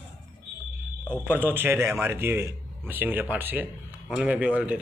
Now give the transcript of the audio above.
ऊपर जो छेद है हमारे दिए हुए मशीन के पार्ट्स के, उनमें भी ऑयल दे।